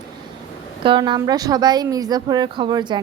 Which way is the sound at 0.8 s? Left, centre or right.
Centre.